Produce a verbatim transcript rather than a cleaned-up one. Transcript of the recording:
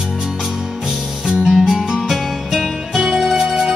(no speech)